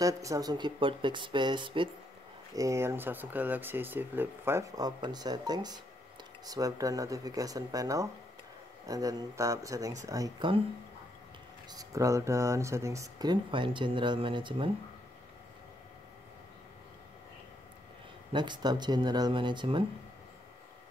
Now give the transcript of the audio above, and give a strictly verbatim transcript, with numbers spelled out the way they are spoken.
Set Samsung keyboard backspace speed in Samsung Galaxy Z Flip five. Open settings, swipe down notification panel, and then tap settings icon. Scroll down settings screen, find general management. Next, tap general management.